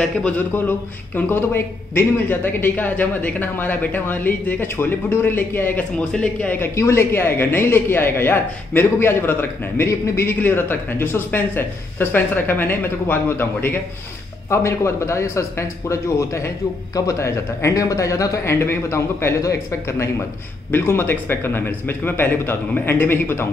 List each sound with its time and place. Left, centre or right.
0.0 s a man's voice: centre
0.4 s a man's voice: left
5.9 s a man's voice: centre
6.6 s a man's voice: left